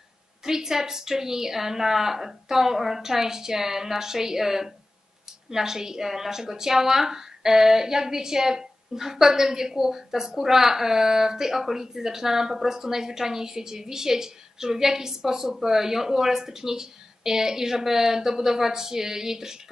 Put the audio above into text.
Triceps, czyli na tą część naszego ciała. Jak wiecie, no w pewnym wieku ta skóra w tej okolicy zaczyna nam po prostu najzwyczajniej w świecie wisieć, żeby w jakiś sposób ją uelastycznić i żeby dobudować jej troszeczkę.